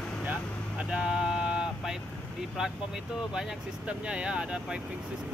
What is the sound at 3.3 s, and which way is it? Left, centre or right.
Speech, centre.